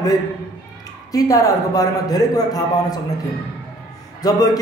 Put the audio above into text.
हामीले ती ताराहरूको बारेमा धेरै कुरा थाहा पाउन सक्ने थियौँ। जबकि।